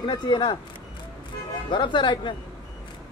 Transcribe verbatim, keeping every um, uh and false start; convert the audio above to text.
दिखना चाहिए ना। गौरव सर राइट में।